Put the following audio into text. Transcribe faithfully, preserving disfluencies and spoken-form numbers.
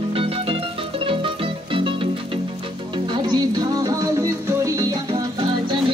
আজি ভাল করিয়া।